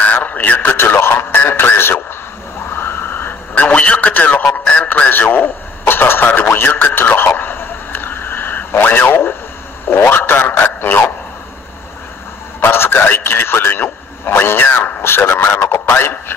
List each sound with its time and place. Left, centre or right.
0.0 s radio: left
2.7 s a sound: left
4.6 s radio: centre
12.5 s a man's voice: left